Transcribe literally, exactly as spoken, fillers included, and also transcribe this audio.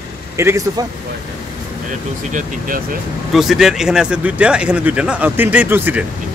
এটা কি সোফা? এটা টু সিটের তিনটে আছে। টু সিটের এখানে আছে দুইটা, এখানে দুইটা না, তিনটেই টু সিটের।